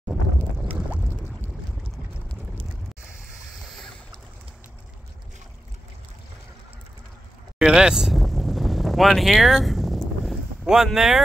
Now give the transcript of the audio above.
Look at this. One here, one there.